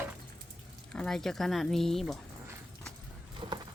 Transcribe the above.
อะไรจะขนาดนี้บอก